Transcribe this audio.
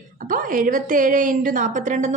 അപ്പോൾ 77 ഇൻറ്റു 42 എന്ന്.